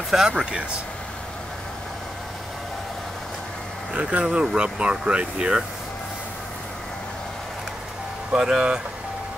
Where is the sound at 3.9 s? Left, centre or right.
Right.